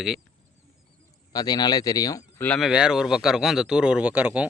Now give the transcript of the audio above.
பார்த்தீங்கனாலே தெரியும், ஃபுல்லாமே வேறு ஒரு பக்கம் இருக்கும், அந்த தூர் ஒரு பக்கம் இருக்கும்.